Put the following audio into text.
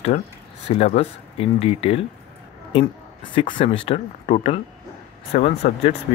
Syllabus in detail. In 6th semester, total 7 subjects.